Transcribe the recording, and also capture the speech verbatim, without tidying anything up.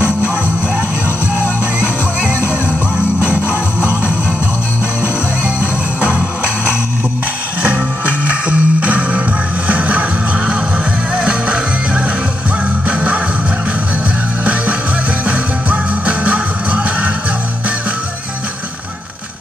(no speech)